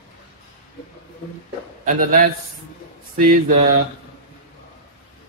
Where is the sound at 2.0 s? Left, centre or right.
Right.